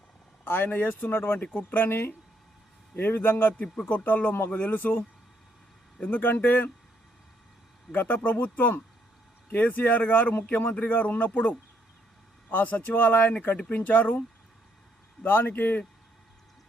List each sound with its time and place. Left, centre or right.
0.4 s speech: left
1.9 s a man's voice: left
3.8 s speech: left
7.9 s speech: left